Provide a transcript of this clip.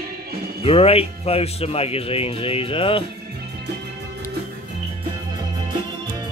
Great poster magazines these are.